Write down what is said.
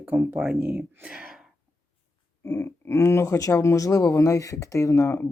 Компанії. Ну, хоча, можливо, вона ефективна.